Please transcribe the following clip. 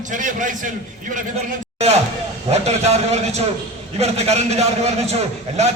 ചെറിയ പ്രൈസിൽ ഇവിടെ വിതരണം. വാട്ടർ ചാർജ് വർദ്ധിച്ചു, ഇവിടുത്തെ കറണ്ട് ചാർജ് വർദ്ധിച്ചു, എല്ലാ.